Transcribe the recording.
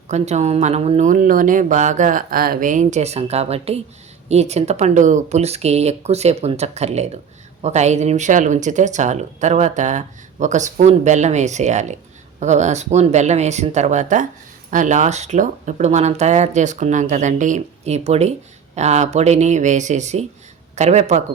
కొంచెం మనం నూనెలోనే బాగా వేయించేసాం కాబట్టి ఈ చింతపండు పులుసుకి ఎక్కువసేపు ఉంచక్కర్లేదు. ఒక 5 నిమిషాలు ఉంచితే చాలు. తర్వాత ఒక స్పూన్ బెల్లం వేసేయాలి. ఒక స్పూన్ బెల్లం వేసిన తర్వాత లాస్ట్లో ఇప్పుడు మనం తయారు చేసుకున్నాం కదండి ఈ పొడి, ఆ పొడిని వేసేసి కరివేపాకు.